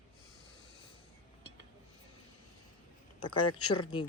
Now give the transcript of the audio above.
Така, як чернильниця.